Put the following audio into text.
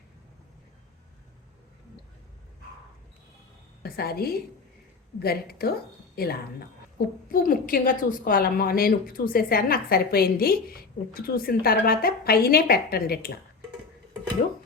ఒకసారి గరిటతో ఇలా అన్నాం. ఉప్పు ముఖ్యంగా చూసుకోవాలమ్మా. నేను ఉప్పు చూసేసాను, నాకు సరిపోయింది. ఉప్పు చూసిన తర్వాత పైనే పెట్టండి ఇట్లా. ఇప్పుడు.